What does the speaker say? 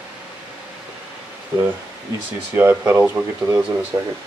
The ECCI pedals, we'll get to those in a second.